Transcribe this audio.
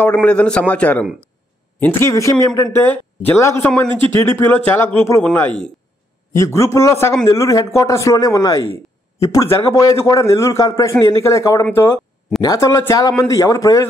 కావడం లేదని సమాచారం. ఇంతకీ విషయం ఏమిటంటే, జిల్లాకు సంబంధించి టీడీపీలో చాలా గ్రూపులు ఉన్నాయి. ఈ గ్రూపుల్లో సగం నెల్లూరు హెడ్ క్వార్టర్స్లోనే ఉన్నాయి. ఇప్పుడు జరగబోయేది కూడా నెల్లూరు కార్పొరేషన్ ఎన్నికలే కావడంతో నేతల్లో చాలా మంది ఎవరి ప్రయోజనాలు